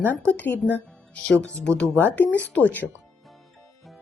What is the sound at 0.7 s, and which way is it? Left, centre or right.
Speech, left.